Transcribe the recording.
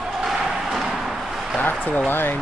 Back to the line.